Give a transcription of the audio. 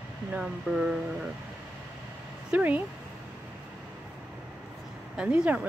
Number 3. And these aren't